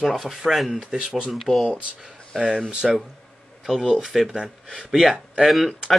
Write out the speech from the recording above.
One off a friend. This wasn't bought, so tell a little fib then. But yeah, as